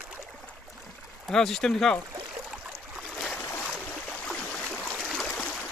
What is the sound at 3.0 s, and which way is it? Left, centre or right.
Boat, centre.